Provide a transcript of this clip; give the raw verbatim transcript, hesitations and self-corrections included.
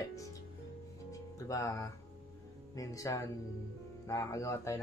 Diba, minsan nakakagawa tayo.